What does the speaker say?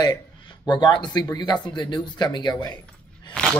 Regardless, Libra, you got some good news coming your way.